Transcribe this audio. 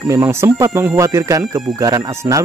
Memang sempat mengkhawatirkan kebugaran Asnawi.